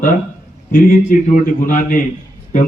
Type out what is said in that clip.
తిరిగిచ్చేటువంటి గుణాన్ని.